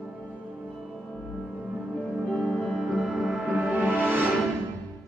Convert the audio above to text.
(no speech)